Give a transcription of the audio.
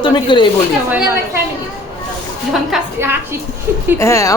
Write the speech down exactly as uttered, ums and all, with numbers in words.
তুমি করেই বলি। যখন কাছে আসি। হ্যাঁ।